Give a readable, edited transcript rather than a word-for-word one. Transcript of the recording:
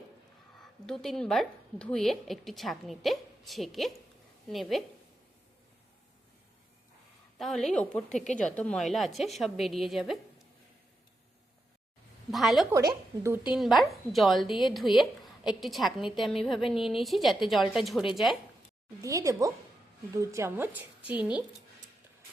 দু তিনবার ধুয়ে একটি ছাঁকনিতে ছেঁকে নেবে, তাহলেই ওপর থেকে যত ময়লা আছে সব বেরিয়ে যাবে। ভালো করে দু তিনবার জল দিয়ে ধুয়ে একটি ছাঁকনিতে আমি এভাবে নিয়ে নিয়েছি যাতে জলটা ঝরে যায়। দিয়ে দেব 2 চামচ চিনি।